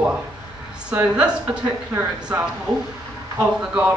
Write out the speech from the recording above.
So this particular example of the god